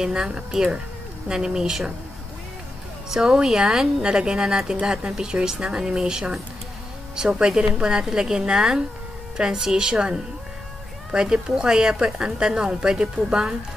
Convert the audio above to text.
Ng appear na animation. So, yan. Nalagay na natin lahat ng features ng animation. So, pwede rin po natin lagyan ng transition. Pwede po kaya, ang tanong, pwede po bang